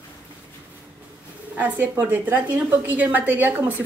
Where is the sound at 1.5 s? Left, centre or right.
Right.